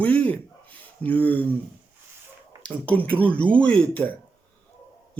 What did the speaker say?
Ви контролюєте.